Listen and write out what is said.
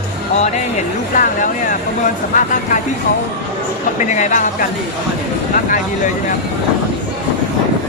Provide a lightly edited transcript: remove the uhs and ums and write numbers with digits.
พอได้เห็นรูปร่างแล้วเนี่ยประเมินสภาพร่างกายพี่เขา เป็นยังไงบ้างครับกัน ร่างกายดีเลยใช่ไหมครับ